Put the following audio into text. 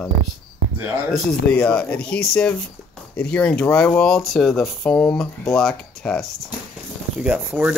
Honors. This is the adhesive adhering drywall to the foam block test. So we got four.